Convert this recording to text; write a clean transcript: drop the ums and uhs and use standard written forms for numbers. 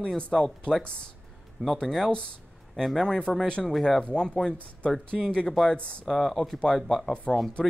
Installed Plex, nothing else. And memory information, we have 1.13 gigabytes occupied from 3